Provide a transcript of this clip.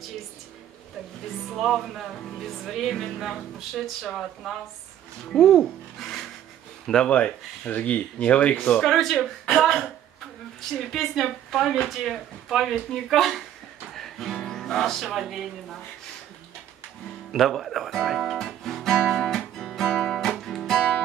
Честь так бесславно, безвременно ушедшего от нас. Давай, жги, не говори кто. Короче, песня памяти памятника нашего Ленина. Давай, давай, давай.